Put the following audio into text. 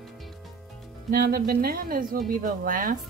Now the bananas will be the last